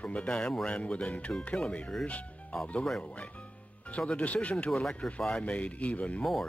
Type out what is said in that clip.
From the dam ran within 2 kilometers of the railway. So the decision to electrify made even more